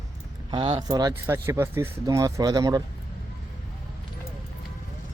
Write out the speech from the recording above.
हा स्वराज 735, 2016चा मॉडल.